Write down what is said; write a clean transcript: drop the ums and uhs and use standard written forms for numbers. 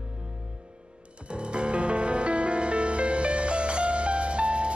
(no speech)